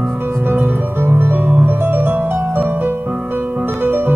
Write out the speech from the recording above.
(no speech)